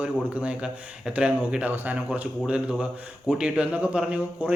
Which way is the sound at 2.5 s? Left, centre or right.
Right.